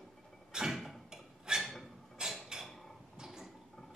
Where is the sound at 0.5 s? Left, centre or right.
Centre.